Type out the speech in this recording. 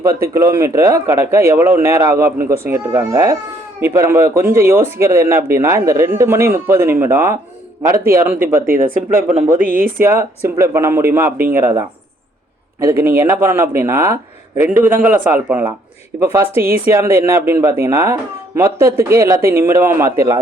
10 கிலோமீட்டரை கடக்க எவ்வளோ நேரம் ஆகும் அப்படின்னு கொஸ்டின் கேட்டிருக்காங்க. இப்போ நம்ம கொஞ்சம் யோசிக்கிறது என்ன அப்படின்னா, இந்த 2 மணி 30 நிமிடம் அடுத்து 210 இதை சிம்ப்ளை பண்ணும்போது ஈஸியாக சிம்ப்ளை பண்ண முடியுமா அப்படிங்கிறதான். இதுக்கு நீங்கள் என்ன பண்ணணும் அப்படின்னா ரெண்டு விதங்களை சால்வ் பண்ணலாம். இப்போ ஃபஸ்ட்டு ஈஸியானது என்ன அப்படின்னு பார்த்தீங்கன்னா, மொத்தத்துக்கே எல்லாத்தையும் நிமிடமாக மாற்றிடலாம்.